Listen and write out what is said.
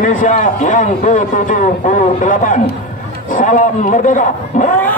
Indonesia yang ke-78. Salam merdeka.